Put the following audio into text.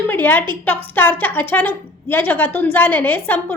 Media TikTok स्टारच्या अचानक या जगातून जाण्याने संपूर्ण.